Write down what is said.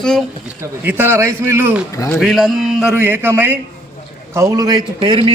ఇతర rice mill వీళ్ళందరూ ఏకమై కౌలు రైతు పేరు మీద.